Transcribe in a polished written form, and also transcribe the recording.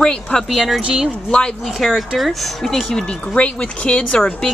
Great puppy energy, lively character. We think he would be great with kids or a big